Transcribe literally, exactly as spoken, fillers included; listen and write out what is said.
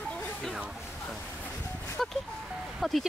오케이. 어, 뒤집.